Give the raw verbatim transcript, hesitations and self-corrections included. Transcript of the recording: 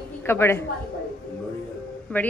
कपड़े बढ़िया।